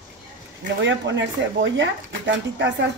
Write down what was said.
Le voy a poner cebolla y tantita sal.